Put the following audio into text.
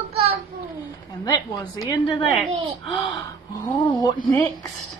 And that was the end of that. Oh, what next?